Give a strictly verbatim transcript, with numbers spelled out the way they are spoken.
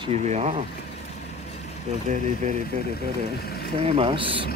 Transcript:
Here we are, the very, very, very, very famous.